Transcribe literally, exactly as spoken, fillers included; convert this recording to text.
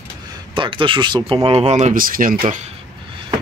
Tak, też już są pomalowane, wyschnięte.